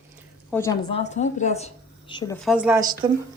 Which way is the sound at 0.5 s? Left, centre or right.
Centre.